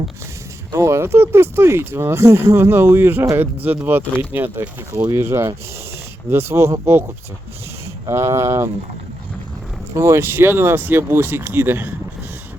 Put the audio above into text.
О, а тут не стоїть, вона уїжджає за 2-3 дня, техніка уїжджає до свого покупця. Ось ще до нас є бусик їде.